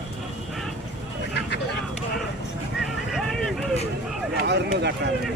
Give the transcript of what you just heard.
ఆరులో కట్టాలి.